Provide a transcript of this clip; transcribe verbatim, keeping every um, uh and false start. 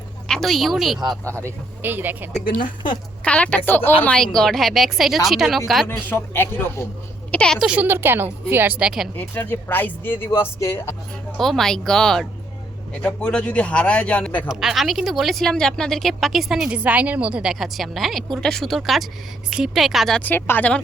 এত ইউনিক। হাত, আহারে। এই যে দেখেন। দেখবেন না? কালারটা তো ও মাই গড। হ্যাঁ, ব্যাক সাইডে ছিটানো কাজ। সব একই রকম। এটা এত সুন্দর কেন ভিউয়ার্স দেখেন। এটার যে প্রাইস দিয়ে দিব আজকে। ও মাই গড। এটা পয়লা যদি হারায় যান দেখাবো। আর আমি কিন্তু বলেছিলাম যে আপনাদেরকে পাকিস্তানি ডিজাইনের মধ্যে দেখাচ্ছি আমরা। হ্যাঁ, পুরোটা সুতোর কাজ, স্লিপটায় কাজ আছে, পাজামার।